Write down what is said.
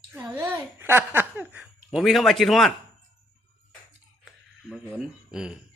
แล้วเลย บ่มีคำว่าคิดฮอด บ่สน อืม